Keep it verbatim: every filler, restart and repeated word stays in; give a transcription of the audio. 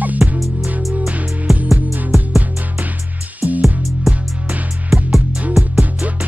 (no speech)